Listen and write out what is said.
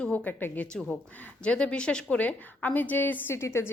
হোক, একটা গেচু হোক। যেহেতু বিশেষ করে আমি যে সিটিতে।